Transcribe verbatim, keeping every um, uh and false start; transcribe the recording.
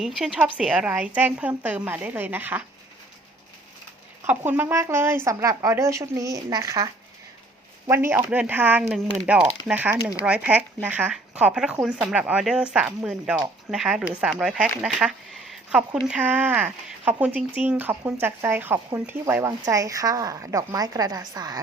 ชื่นชอบสีอะไรแจ้งเพิ่มเติมมาได้เลยนะคะ ขอบคุณมาก ๆ เลยสำหรับออเดอร์ชุดนี้นะคะ วันนี้ออกเดินทาง หมื่น ดอกนะคะ ร้อย แพ็คนะคะ ขอบพระคุณสำหรับออเดอร์ สามหมื่น ดอกนะคะ หรือ สามร้อย แพ็คนะคะ ขอบคุณค่ะ ขอบคุณจริง ๆ ขอบคุณจากใจ ขอบคุณที่ไว้วางใจค่ะ ดอกไม้กระดาษสา